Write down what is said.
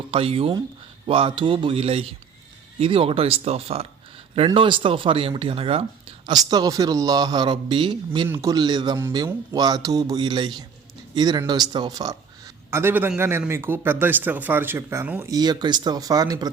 ఖయ్యూమ్ వ అతూబు ఇలైహి. ఇది ఒకటో ఇస్తగ్ఫార్. రెండో ఇస్తగ్ఫార్ ఏమిటి అనగా అస్తగ్ఫిరుల్లాహ రబ్బీ మిన్ కుల్లి దంబిన్ వ అతూబు ఇలైహి. ఇది రెండో ఇస్తగ్ఫార్. అదేవిధంగా నేను మీకు పెద్ద ఇస్తగ్ఫార్ చెప్పాను. ఈ యొక్క ఇస్తగ్ఫార్ని